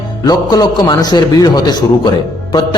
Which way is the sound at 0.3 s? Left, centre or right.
Centre.